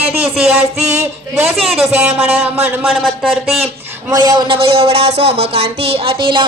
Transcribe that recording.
दिसी असती जैसे दिसे मन मन मनमत्थरती नवयोवडा सोमकांती अतिल.